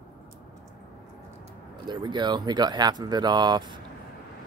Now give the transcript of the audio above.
There we go. We got half of it off.